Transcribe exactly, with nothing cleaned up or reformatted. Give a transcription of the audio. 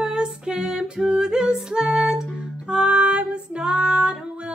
First came to this land, I was not a